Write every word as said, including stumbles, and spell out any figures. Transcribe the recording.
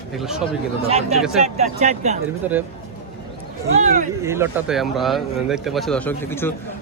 এগুলো সবই কিন্তু দর্শক, ঠিক আছে। এর ভিতরে এই- এই- এই লটটাতে আমরা দেখতে পাচ্ছি দর্শক যে কিছু।